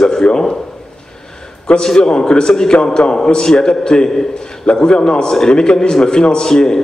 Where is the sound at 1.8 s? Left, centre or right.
Left.